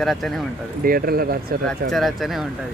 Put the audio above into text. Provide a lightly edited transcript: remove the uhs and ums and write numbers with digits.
రచ్చనే ఉంటుంది. థియేటర్లో రచ్చ రచ్చ రచ్చనే ఉంటుంది.